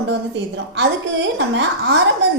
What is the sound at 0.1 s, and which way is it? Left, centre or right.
A woman's voice, right.